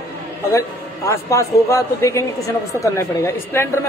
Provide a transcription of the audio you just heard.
अगर आसपास होगा तो देखेंगे, कुछ ना कुछ तो करना ही पड़ेगा। स्प्लेंडर में।